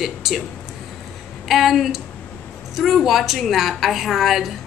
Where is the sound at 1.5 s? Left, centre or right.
Centre.